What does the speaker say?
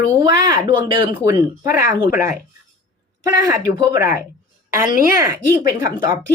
รู้ว่าดวงเดิมคุณพระราหูอะไร พระรหัสอยู่ภพอะไร อันเนี้ยยิ่งเป็นคำตอบที่